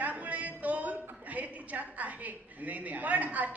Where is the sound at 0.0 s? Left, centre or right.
Right.